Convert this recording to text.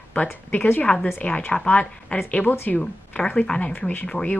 But because you have this AI chatbot that is able to directly find that information for you.